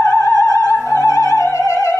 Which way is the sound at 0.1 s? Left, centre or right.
Left.